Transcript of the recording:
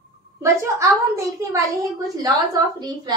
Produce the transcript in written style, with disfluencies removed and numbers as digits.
बच्चों, अब हम देखने वाले हैं कुछ laws of refraction.